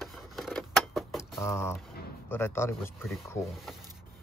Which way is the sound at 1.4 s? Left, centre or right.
Centre.